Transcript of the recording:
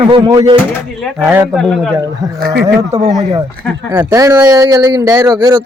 બહુ મોજ આવી. હા, તો બહુ મજા આવે. હા, તો બહુ મજા આવે. અને 3 વાગ્યા લગીને ડાયરો કર્યો.